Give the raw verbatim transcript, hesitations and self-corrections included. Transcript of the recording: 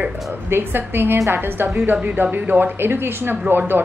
देख सकते हैं, that is W W W dot education abroad dot.